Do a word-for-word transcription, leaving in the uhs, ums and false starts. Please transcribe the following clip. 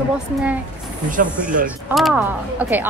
What's next? Can we just have a quick look? Ah, okay.